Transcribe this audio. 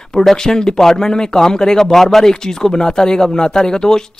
Production department में काम करेगा, बार बार एक चीज़ को बनाता रहेगा बनाता रहेगा, तो वो।